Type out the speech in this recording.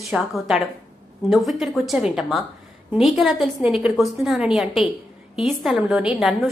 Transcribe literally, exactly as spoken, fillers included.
Shock అవుతాడు. నువ్విక్కడికి వచ్చావేంటమ్మా, నీకెలా తెలుసు నేను ఇక్కడికి వస్తున్నానని అంటే, ఈ స్థలంలోనే నన్ను.